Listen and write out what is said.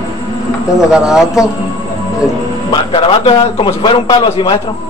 Bueno, garabato. Garabato es como si fuera un palo así, maestro.